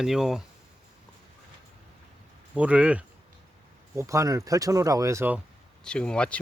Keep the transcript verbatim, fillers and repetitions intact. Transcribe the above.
요 물을 모판을 펼쳐 놓으라고 해서 지금.